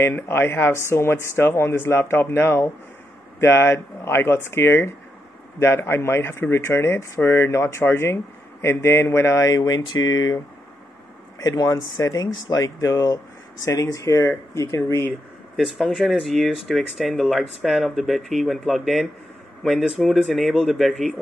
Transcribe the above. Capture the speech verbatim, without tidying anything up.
And I have so much stuff on this laptop now that I got scared that I might have to return it for not charging. And then when I went to advanced settings, like the settings here, you can read this function is used to extend the lifespan of the battery when plugged in. When this mode is enabled, the battery